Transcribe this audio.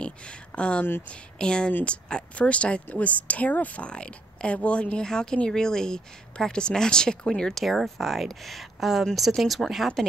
And at first I was terrified. Well, you know, how can you really practice magic when you're terrified? So things weren't happening.